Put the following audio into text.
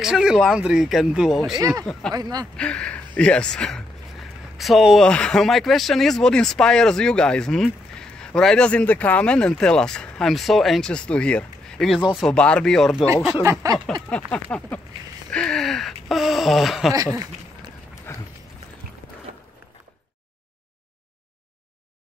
Actually, laundry you can do ocean. Yeah, why not? Yes. So my question is, what inspires you guys? Hmm? Write us in the comment and tell us. I'm so anxious to hear. If it's also Barbie or the ocean. Oh.